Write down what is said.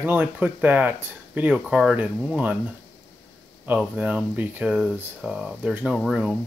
I can only put that video card in one of them because there's no room.